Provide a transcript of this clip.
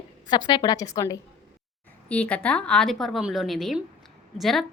Subscribe కూడా చేసుకోండి. ఈ కథ ఆదిపర్వంలోనిది.